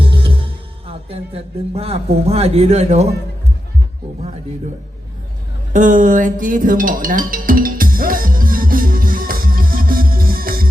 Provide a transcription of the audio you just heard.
อ้าวเต้นเสร็จดึงผ้าปูผ้าดีด้วยหนู ปูผ้าดีด้วย เออแองจี้เธอเหมาะนะ